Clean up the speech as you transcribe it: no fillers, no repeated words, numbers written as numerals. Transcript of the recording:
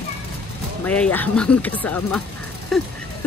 Mayayamang kasama.